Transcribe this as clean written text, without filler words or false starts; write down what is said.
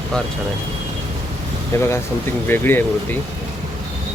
फार छान आहे. हे बघा, समथिंग वेगळी आहे मूर्ती.